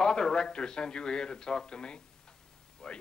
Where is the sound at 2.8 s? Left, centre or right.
Centre.